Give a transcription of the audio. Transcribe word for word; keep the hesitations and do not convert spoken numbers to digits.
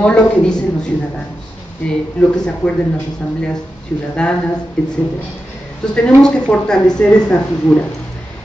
No lo que dicen los ciudadanos, eh, lo que se acuerda en las asambleas ciudadanas, etcétera. Entonces tenemos que fortalecer esa figura.